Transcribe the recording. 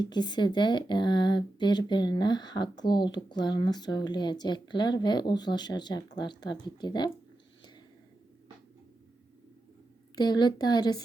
İkisi de birbirine haklı olduklarını söyleyecekler ve uzlaşacaklar tabii ki de. Devlet dairesi.